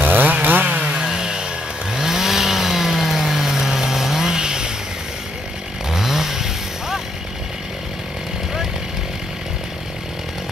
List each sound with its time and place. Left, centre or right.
0.0 s chainsaw: right
0.9 s a sound: centre
2.0 s chainsaw: centre
5.9 s vehicle: centre